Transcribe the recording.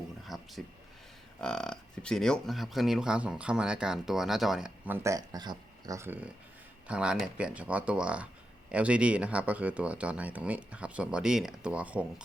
นะครับ10 14 นิ้วนะครับ เครื่องนี้ลูกค้าส่งเข้ามาในการตัวหน้าจอเนี่ยมันแตกนะครับ ก็คือ ทางร้านเนี่ยเปลี่ยนเฉพาะตัว LCD นะครับ ก็คือตัวจอในตรงนี้นะครับ ส่วน body เนี่ยตัวโครง